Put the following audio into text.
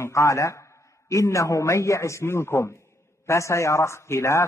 قال: إنه من يعش منكم فسيرى اختلافا.